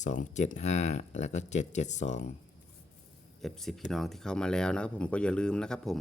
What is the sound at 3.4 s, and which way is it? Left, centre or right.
Speech, centre.